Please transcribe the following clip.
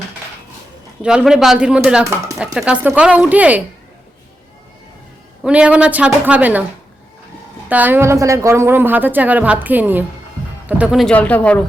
জল ভরে বালতির মধ্যে রাখো। একটা কাজ তো করো উঠে। উনি এখন আর ছাতু খাবে না, তা আমি বললাম তাহলে গরম গরম ভাত হচ্ছে, একেবারে ভাত খেয়ে নিও, ততক্ষণে জলটা ভরো।